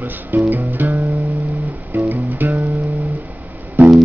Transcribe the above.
Is.